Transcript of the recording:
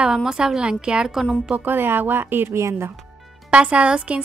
La vamos a blanquear con un poco de agua hirviendo. Pasados 15